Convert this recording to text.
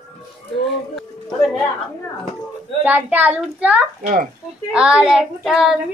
চারটে আলুর চপ আর একটা।